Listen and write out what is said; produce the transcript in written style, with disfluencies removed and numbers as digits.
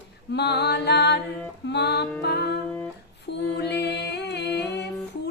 মালার মাপা ফুলে।